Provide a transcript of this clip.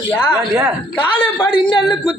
ஏன்டியா? காலை பாடி இன்னும்.